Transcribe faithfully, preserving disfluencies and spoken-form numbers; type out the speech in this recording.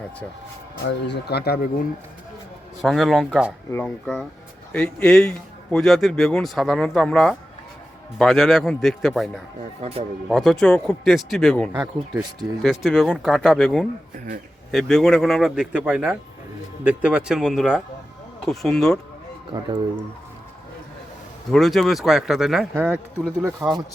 আচ্ছা। আর এই যে কাঁটা বেগুন, সঙ্গে লঙ্কা। লঙ্কা। এই এই প্রজাতির বেগুন সাধারণত আমরা বাজারে এখন দেখতে পাই না। হ্যাঁ, কাঁটা বেগুন। অথচ খুব টেস্টি বেগুন। হ্যাঁ, খুব টেস্টি। টেস্টি বেগুন, কাঁটা বেগুন। হ্যাঁ। এই বেগুন এখন আমরা দেখতে পাই না। দেখতে পাচ্ছেন বন্ধুরা, খুব সুন্দর কাঁটা বেগুন। ধরেছে বেশ কয়েকটা, তাই না? হ্যাঁ, তুলে তুলে খাওয়া হচ্ছে।